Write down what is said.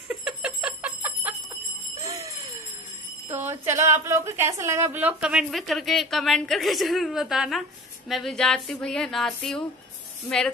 तो चलो, आप लोगों को कैसा लगा ब्लॉग कमेंट करके जरूर बताना। मैं भी जाती हूँ भैया, नहाती हूँ। मेरे।